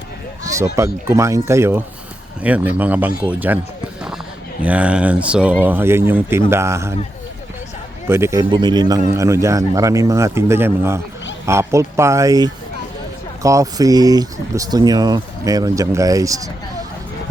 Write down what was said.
So pag kumain kayo, ayun, may mga bangko dyan. Yan, so ayan yung tindahan. Pwede kayong bumili ng ano dyan. Maraming mga tinda dyan, mga apple pie, coffee, gusto nyo, meron dyan, guys.